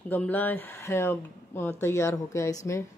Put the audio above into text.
गमला है तैयार हो गया इसमें।